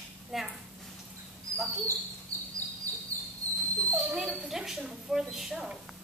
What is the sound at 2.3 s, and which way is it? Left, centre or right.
Bird, right.